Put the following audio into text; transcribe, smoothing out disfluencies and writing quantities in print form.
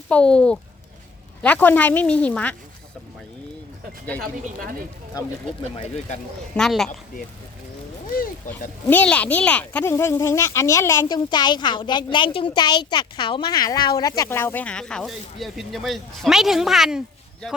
ปู และคนไทยไม่มีหิมะ สมัยยายพินกับผมทำยูทูบใหม่ๆด้วยกัน นั่นแหละ อัปเดตโอ้โหกว่าจะ นี่แหละ นี่แหละเขาถึงเนี่ยอันเนี้ยแรงจูงใจเขาแรงจูงใจจากเขามาหาเราและจากเราไปหาเขา ยายพินยังไม่ ไม่ถึงพัน